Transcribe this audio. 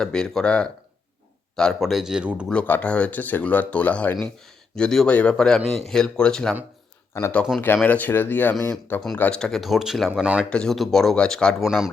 বের করা, তারপরে যে রুটগুলো কাটা হয়েছে সেগুলো আর তোলা হয়নি। যদিও বা এ ব্যাপারে আমি হেল্প করেছিলাম, কেন তখন ক্যামেরা ছেড়ে দিয়ে আমি তখন গাছটাকে ধরছিলাম, কারণ অনেকটা যেহেতু বড় গাছ কাটবো না আমরা।